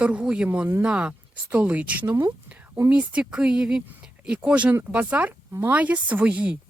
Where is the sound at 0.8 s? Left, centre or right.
Centre.